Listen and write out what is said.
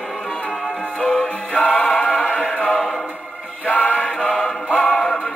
So shine on, shine on, harvest.